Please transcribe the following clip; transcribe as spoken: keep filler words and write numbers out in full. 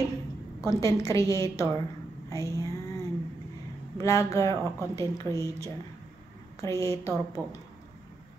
Content creator. Ayan. Vlogger or content creator. Creator po.